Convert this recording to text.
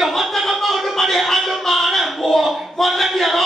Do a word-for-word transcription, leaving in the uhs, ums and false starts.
Ũhotaga maũndũ marĩa andũ maremwo. Mwathani.